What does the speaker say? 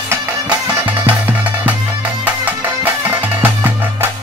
(no speech)